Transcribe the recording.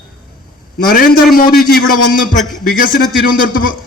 നരേന്ദ്രമോദിജി ഇവിടെ വന്ന് വികസന തിരുവനന്തപുരത്ത്.